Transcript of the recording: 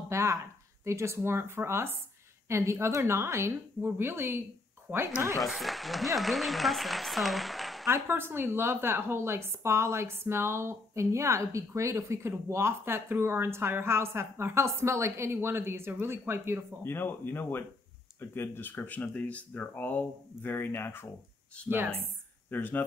Bad. They just weren't for us. And the other 9 were really quite nice. Impressive. Yeah, really impressive. So I personally love that whole like spa-like smell. And yeah, it'd be great if we could waft that through our entire house, have our house smell like any one of these. They're really quite beautiful. You know what a good description of these? They're all very natural smelling. Yes. There's nothing.